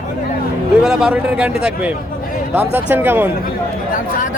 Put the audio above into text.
দুই বেলা 12 litre guarantee থাকবে। দাম চাচ্ছেন কেমন?